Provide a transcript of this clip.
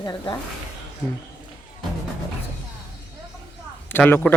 4 লক্ষ।